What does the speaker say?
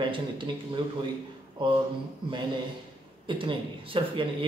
Pension इतनी commute हुई और मैंने इतने लिए सिर्फ, यानी।